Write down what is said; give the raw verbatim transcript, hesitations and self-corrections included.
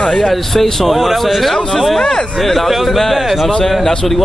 He had his face on. You know what I'm Oh, that was saying? That was his mask. Yeah, that was his mask. You know what I'm saying? That's what he was.